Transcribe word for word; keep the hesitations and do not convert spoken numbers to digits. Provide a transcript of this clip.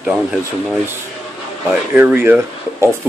Don has a nice uh, area off the